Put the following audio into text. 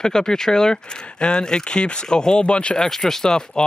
pick up your trailer, and it keeps a whole bunch of extra stuff